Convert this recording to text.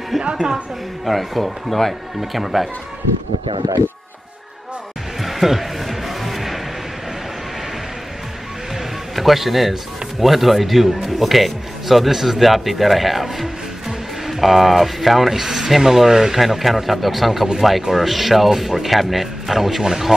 That was awesome. All right, cool. No, give my camera back. Give my camera back. The question is, what do I do? Okay, so this is the update that I have. Found a similar kind of countertop that Oksanka would like, or a shelf or cabinet. I don't know what you want to call